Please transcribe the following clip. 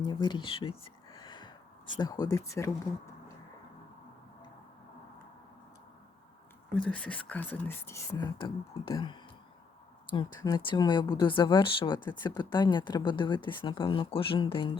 Вирішується, знаходиться робота. Буде все сказане, здійснено, так буде. От, на цьому я буду завершувати. Це питання треба дивитись, напевно, кожен день.